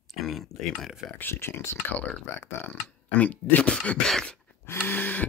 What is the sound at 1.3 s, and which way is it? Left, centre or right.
Speech, left.